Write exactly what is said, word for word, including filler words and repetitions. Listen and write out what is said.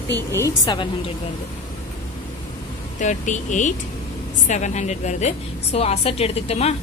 Thirty eight seven hundred வருது. Thirty eight seven hundred வருது. So asset எடுத்துக்கிட்டோமா?